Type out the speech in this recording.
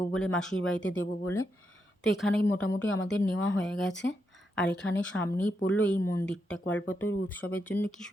বলে, মাসির বাড়িতে দেবো বলে। তো এখানে মোটামুটি আমাদের নেওয়া হয়ে গেছে। আর এখানে সামনেই পড়লো এই মন্দিরটা, কল্পতরু উৎসবের জন্য কি।